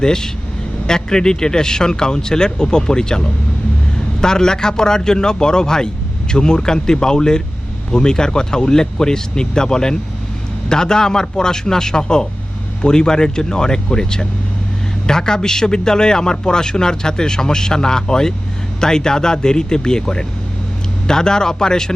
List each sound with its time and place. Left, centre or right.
0.0 s a man's voice: centre